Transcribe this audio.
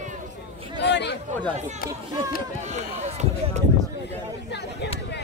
Money.